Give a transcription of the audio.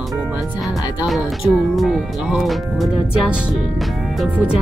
我们现在来到了旧入，然后我们的驾驶跟副驾。